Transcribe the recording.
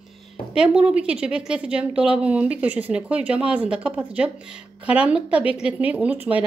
Ben bunu bir gece bekleteceğim. Dolabımın bir köşesine koyacağım. Ağzını da kapatacağım. Karanlıkta bekletmeyi unutmayın.